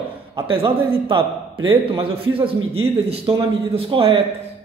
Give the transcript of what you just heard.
Apesar dele estar preto, mas eu fiz as medidas, eles estão nas medidas corretas.